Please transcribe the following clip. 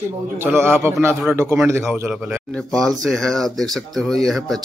चलो आप अपना थोड़ा डॉक्यूमेंट दिखाओ चलो पहले। नेपाल से है, आप देख सकते हो ये है।